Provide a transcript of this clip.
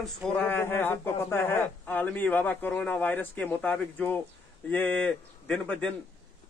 हो रहा है। आपको पता है आलमी वबा कोरोना वायरस के मुताबिक जो ये दिन ब दिन।